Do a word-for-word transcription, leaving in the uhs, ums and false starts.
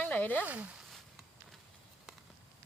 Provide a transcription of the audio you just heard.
ไหนเด้อ